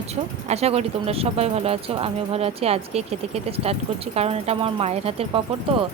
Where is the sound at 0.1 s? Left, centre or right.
Right.